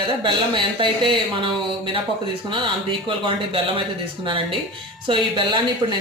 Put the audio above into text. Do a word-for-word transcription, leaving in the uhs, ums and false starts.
కదా, బెల్లం ఎంత అయితే మనం మినపప్పు తీసుకున్నాం అంత ఈక్వల్ క్వాంటిటీ బెల్లం అయితే తీసుకున్నానండి. సో ఈ బెల్లాన్ని ఇప్పుడు నేను